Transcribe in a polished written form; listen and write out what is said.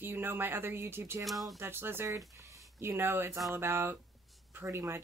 You know my other YouTube channel, Dutch Lizard, you know it's all about pretty much